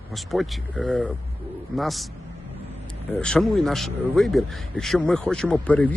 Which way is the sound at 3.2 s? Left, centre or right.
Centre.